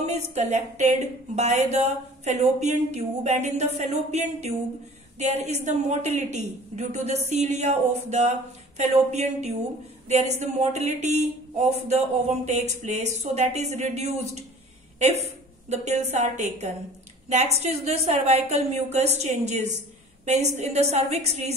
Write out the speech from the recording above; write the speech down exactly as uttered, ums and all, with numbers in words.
Is collected by the fallopian tube, and in the fallopian tube there is the motility due to the cilia of the fallopian tube. There is the motility of the ovum takes place, so that is reduced if the pills are taken. Next is the cervical mucus changes, means in the cervix region.